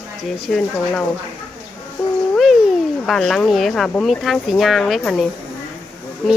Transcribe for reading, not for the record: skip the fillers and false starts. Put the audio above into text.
เจชื่นของเรา อุ้ยบ้านหลังนี้เลยค่ะบ่มีทางสียางเลยค่ะนี่ มี